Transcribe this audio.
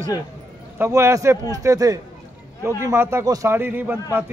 से, तब वो ऐसे पूछते थे, क्योंकि माता को साड़ी नहीं बन पाती।